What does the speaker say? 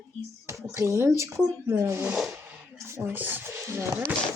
Українську мову. Ось зараз.